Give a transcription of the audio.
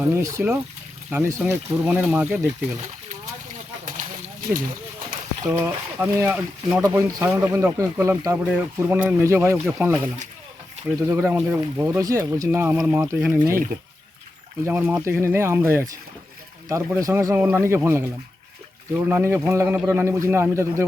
নানি এসেছিলো, নানির সঙ্গে কুরবানের মাকে দেখতে গেল, ঠিক আছে। তো আমি 9টা পর্যন্ত, 9:30 পর্যন্ত অপেক্ষা করলাম। তারপরে কুরবানের মেজো ভাই ওকে ফোন লাগালাম, বলি তোদের করে আমাদের বড় রয়েছে। বলছি না, আমার মা তো এখানে নেই। বলছি আমার মা তো এখানে নেই, আমরাই আছি। তারপরে সঙ্গে সঙ্গে ওর নানিকে ফোন লাগালাম। তো ওর নানিকে ফোন লাগানোর পরে নানি বলছি না, আমি তো তোদের।